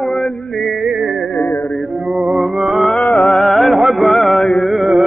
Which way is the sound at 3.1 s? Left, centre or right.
Centre.